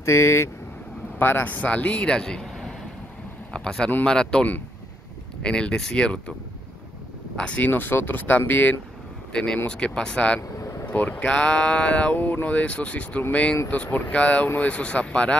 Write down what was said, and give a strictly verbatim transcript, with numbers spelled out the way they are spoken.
Para salir allí a pasar un maratón en el desierto. Así nosotros también tenemos que pasar por cada uno de esos instrumentos, por cada uno de esos aparatos.